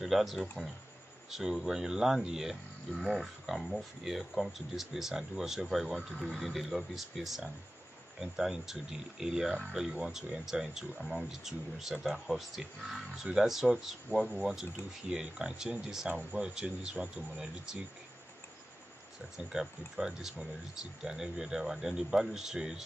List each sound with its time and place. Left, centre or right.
0.0 s speech: centre
5.9 s speech: centre
6.4 s speech: centre
16.1 s a man's voice: right
16.3 s a man's voice: centre
19.3 s speech: centre